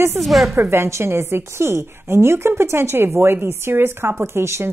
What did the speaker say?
This is where prevention is the key, and you can potentially avoid these serious complications.